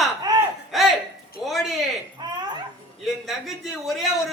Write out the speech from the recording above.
ஏய் போடி. என் தங்கச்சி ஒரே ஒரு.